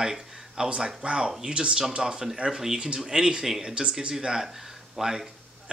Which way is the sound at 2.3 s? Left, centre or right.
Right.